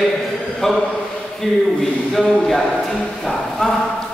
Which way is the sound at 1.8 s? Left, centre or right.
Centre.